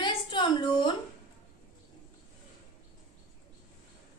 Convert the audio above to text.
Interest on loan.